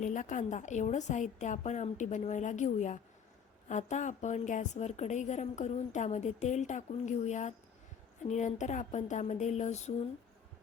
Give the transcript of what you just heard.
कांदा एवढं साहित्य आपण आमटी बनवायला घेऊया. आता आपण गॅसवर कढई गरम करून त्यामध्ये तेल टाकून घेऊयात आणि नंतर आपण त्यामध्ये लसूण.